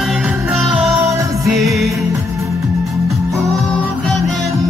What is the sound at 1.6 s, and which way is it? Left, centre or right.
Music, centre.